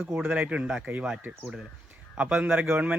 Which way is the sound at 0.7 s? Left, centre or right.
Centre.